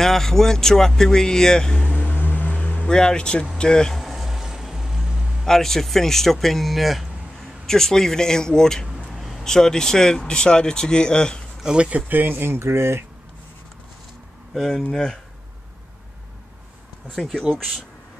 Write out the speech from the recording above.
I weren't too happy we how it had finished up in just leaving it in wood, so I decided to get a lick of paint in grey, and I think it looks